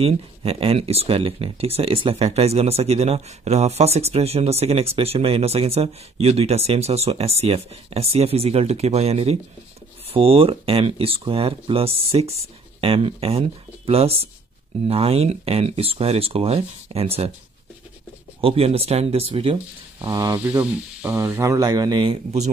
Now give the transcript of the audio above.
16n square लेख्ने, ठिक छ। यसलाई फ्याक्टराइज गर्न सकिँदैन र फर्स्ट एक्सप्रेसन र सेकेन्ड एक्सप्रेसनमा हेर्न सकिन्छ, यो दुईटा सेम छ। So HCF is equal to के भयो यहाँनिर? 4m square plus 6mn plus 9n square यसको भयो answer. Hope you understand this video. Video राम्रो लाग्यो भने बुझ्नु।